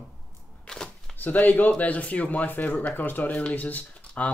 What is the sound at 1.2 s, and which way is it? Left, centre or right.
Speech, left.